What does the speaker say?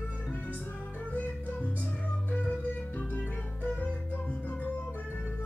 Está gordito, Cerro Quebedito tenía un perrito, no come.